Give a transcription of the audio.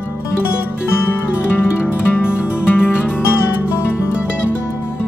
(no speech)